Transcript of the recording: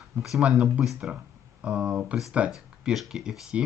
Максимально быстро пристать к пешке f7.